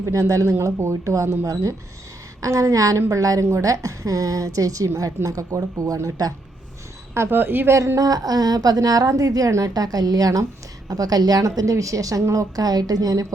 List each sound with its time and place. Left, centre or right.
0.0 s a woman's voice: right
2.4 s a woman's voice: right
7.1 s speech: right
7.9 s a woman's voice: right